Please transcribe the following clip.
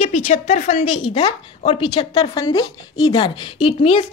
ये 75 फंदे इधर और 75 फंदे इधर, it means.